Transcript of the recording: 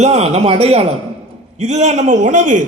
இதுதான் நம்ம அடையாளம், இதுதான் நம்ம உணவு.